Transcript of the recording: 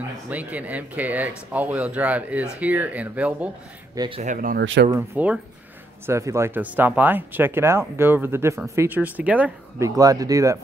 Lincoln MKX all-wheel drive is here and available. We actually have it on our showroom floor. So if you'd like to stop by, check it out, go over the different features together, I'd be glad to do that.